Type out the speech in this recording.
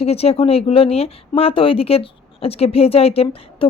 গেছি এখন এগুলো নিয়ে। মা তো ওইদিকে আজকে ভেজ আইটেম তো।